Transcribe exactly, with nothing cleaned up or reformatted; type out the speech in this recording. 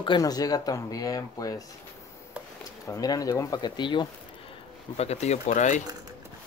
Que nos llega también, pues, pues miren, llegó un paquetillo, un paquetillo por ahí.